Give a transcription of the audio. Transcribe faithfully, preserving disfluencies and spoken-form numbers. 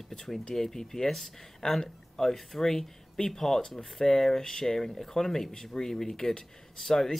Between D A P P S and O three, be part of a fairer sharing economy, which is really, really good. So this